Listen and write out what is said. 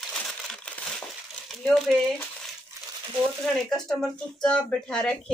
लो बे, बहुत घणे कस्टमर चुपचाप बैठा रखे।